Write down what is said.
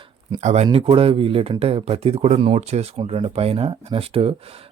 అవన్నీ కూడా వీళ్ళు ఏంటంటే ప్రతిదీ కూడా నోట్ చేసుకుంటారండి పైన. నెక్స్ట్.